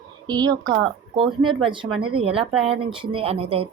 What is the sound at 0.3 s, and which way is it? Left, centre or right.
A woman's voice, centre.